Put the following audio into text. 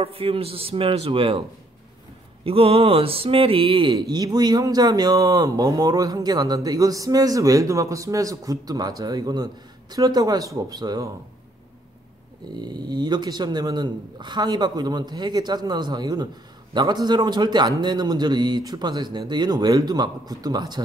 Perfumes smells well. 이건 smell이 EV 형자면 뭐뭐로 향기 난다는데 이건 smells well도 맞고 smells good도 맞아요. 이거는 틀렸다고 할 수가 없어요. 이렇게 시험 내면은 항의 받고 이러면 되게 짜증나는 상황. 이거는 나 같은 사람은 절대 안 내는 문제를 이 출판사에서 내는데 얘는 well도 맞고 good도 맞아요.